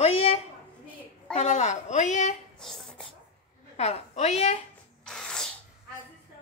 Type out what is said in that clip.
Oiê! Fala lá, oiê! Fala, oiê!